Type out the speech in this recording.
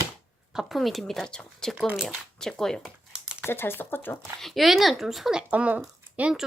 바품이 됩니다. 제 거요. 제 거요. 진짜 잘 섞었죠? 얘는 좀 손에, 어머, 얘는 좀.